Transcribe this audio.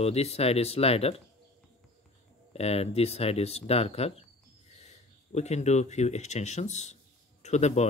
So this side is lighter and this side is darker. We can do a few extensions to the